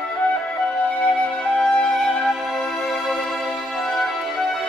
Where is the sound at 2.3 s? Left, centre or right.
Centre.